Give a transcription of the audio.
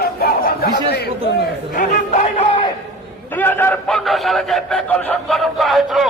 বিশেষ প্রতারণা করছে। শুধু তাই নয়, 2015 সালে যে পে কমিশন গঠন করা হয়েছিল।